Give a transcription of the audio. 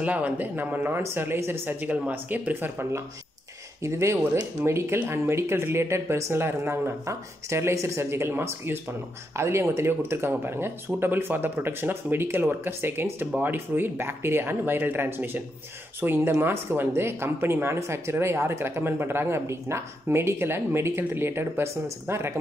வந்து நம்ம நான் ஸ்டெர்லைசர் சர்ஜிக்கல் மாஸ்கே ப்ரிஃபர் பண்ணலாம். இதுவே ஒரு medical and medical related பர்சனலாக இருந்தாங்கன்னா தான் steriliser surgical mask use பண்ணணும். அதுலேயே அவங்க தெளிவாக கொடுத்துருக்காங்க பாருங்கள், suitable for the protection of medical workers against body fluid, bacteria and viral transmission. So இந்த மாஸ்க் வந்து கம்பெனி மேனுஃபேக்சரரை யாருக்கு ரெக்கமெண்ட் பண்ணுறாங்க அப்படின்னா medical and medical related பர்சனல்ஸுக்கு தான்.